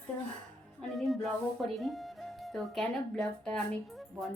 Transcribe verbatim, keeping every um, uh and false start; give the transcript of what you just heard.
তো অনেকদিন ব্লগও করিনি, তো কেন ব্লগটা আমি বন্ধ।